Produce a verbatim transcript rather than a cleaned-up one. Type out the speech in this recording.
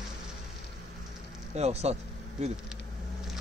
Evo sad, vidi.